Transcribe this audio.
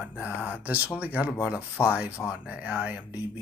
This only got about a 5 on IMDb.